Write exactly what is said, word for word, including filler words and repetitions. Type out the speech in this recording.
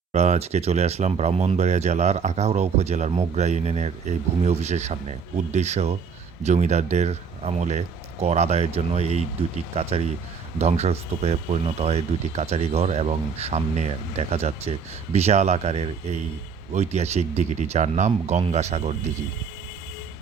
আজকে চলে আসলাম ব্রাহ্মণবাড়িয়া জেলার আখাউড়া উপজেলার মোগড়া ইউনিয়নের এই ভূমি অফিসের সামনে। উদ্দেশ্য, জমিদারদের আমলে কর আদায়ের জন্য এই দুটি কাচারি ধ্বংসস্তূপে পরিণত হয় দুটি কাচারি ঘর এবং সামনে দেখা যাচ্ছে বিশাল আকারের এই ঐতিহাসিক দিঘিটি, যার নাম গঙ্গাসাগর দিঘি।